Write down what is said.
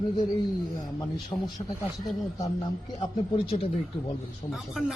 আপনাদের এই মানে সমস্যাটা কার সাথে এবং তার নাম কি? আপনি পরিচয়টা দিয়ে একটু বলবেন সমস্যা। আমার।